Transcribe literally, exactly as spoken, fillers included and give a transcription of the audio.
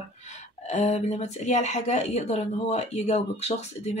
آه، لما تسأليه على حاجة يقدر ان هو يجاوبك. شخص دماغه.